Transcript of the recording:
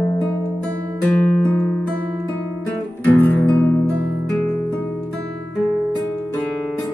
(no speech)